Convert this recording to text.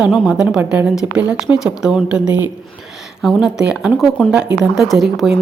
మదన పడ్డాడని చెప్పి లక్ష్మి చెప్తూ ఉంటుంది. అవునత్తయ్య, అనుకోకుండా ఇదంతా జరిగిపోయింది.